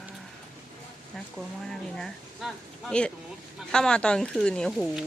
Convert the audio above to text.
น่ากลัวมากเลยนะ นี่ ถ้ามาตอนกลางคืนเนี่ยโอ้โห